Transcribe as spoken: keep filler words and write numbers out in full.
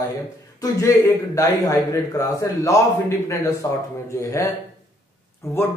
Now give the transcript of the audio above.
है। तो ये एक die hybrid cross है। Law of independent assortment जो है वो।